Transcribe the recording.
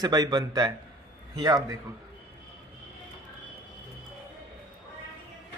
से भाई बनता है, ये आप देखो।